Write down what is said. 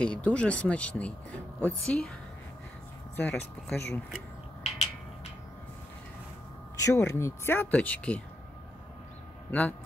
Дуже смачний. Оці, зараз покажу, чорні цяточки на